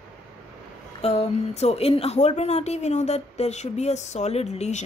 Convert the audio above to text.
So in whole brain RT, we know that there should be a solid lesion.